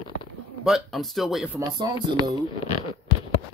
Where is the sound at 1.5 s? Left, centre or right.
Centre.